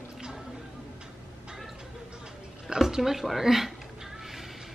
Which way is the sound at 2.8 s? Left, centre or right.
Centre.